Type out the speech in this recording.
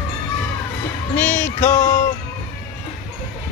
Nico.